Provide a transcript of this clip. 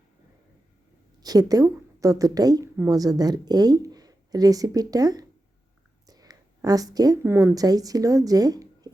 খেতেও ততটাই মজাদার। এই রেসিপিটা আজকে মন চাইছিল যে।